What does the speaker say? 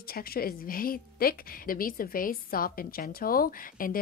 Texture is very thick. The beads are very soft and gentle, and